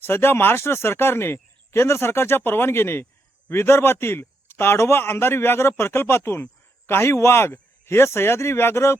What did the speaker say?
सध्या महाराष्ट्र सरकारने केंद्र सरकारच्या परवानगीने विदर्भातील ताडोबा अंधारी व्याघ्र प्रकल्पातून काही वाघ हे सह्याद्री व्याघ्र